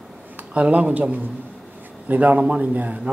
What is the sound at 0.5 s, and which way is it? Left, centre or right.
Gargling, right.